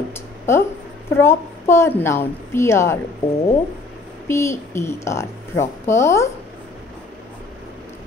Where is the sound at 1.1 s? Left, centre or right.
Centre.